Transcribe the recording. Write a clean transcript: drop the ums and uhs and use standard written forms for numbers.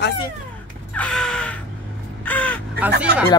Así. Así va. Y la